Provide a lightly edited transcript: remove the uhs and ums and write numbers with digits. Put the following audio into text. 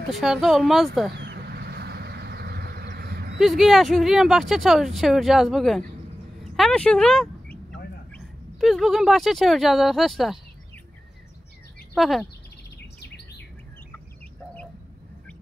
Dışarıda olmazdı. Biz güya Şükrü'yle bahçe çevireceğiz bugün. He mi Şükrü? Aynen. Biz bugün bahçe çevireceğiz arkadaşlar. Bakın.